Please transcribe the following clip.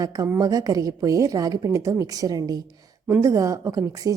కమ్మగా కరిగిపోయే రాగిపిండితో మిక్చర్ అండి. ముందుగా ఒక మిక్సీ